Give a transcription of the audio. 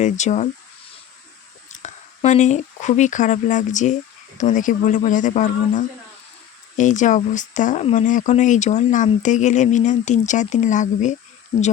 জল। মানে খুবই খারাপ লাগছে, তোমাদেরকে বলে বোঝাতে পারবো না এই যা অবস্থা। মানে এখনও এই জল নামতে গেলে মিনিমাম 3-4 দিন লাগবে।